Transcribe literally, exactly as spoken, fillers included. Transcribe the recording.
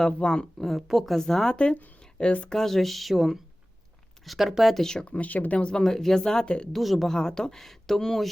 Вам показати. Скажу, що шкарпеточок ми ще будемо з вами в'язати дуже багато, тому